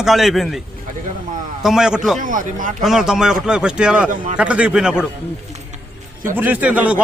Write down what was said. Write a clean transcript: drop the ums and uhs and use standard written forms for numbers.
ఖాళీ అయిపోయింది. 91లో, 1991లో first year కట్ల దిగిపోయినప్పుడు. ఇప్పుడు చూస్తే ఇంత.